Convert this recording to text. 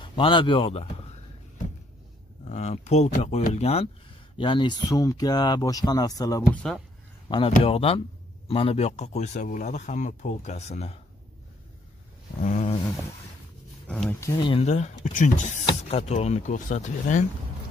Mana bu yoqda polka qo'yilgan, ya'ni sumka, boshqa narsalar bo'lsa, mana bu yoqdan mana bu yoqqa qo'ysa bo'ladi hamma polkasini. Keyin endi uchinchi qatorini ko'rsatib berayin.